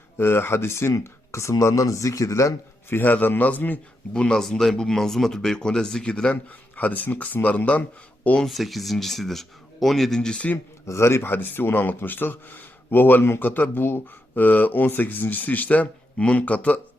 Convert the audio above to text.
Hadisin kısımlarından zikredilen fi hâzâ nazmi, bu nazımda, bu Manzumetül Beykuni'de zikredilen hadisin kısımlarından 18.sidir. 17.si garip hadisi, onu anlatmıştık. Ve huvel munkatı, bu 18.si işte munkatı.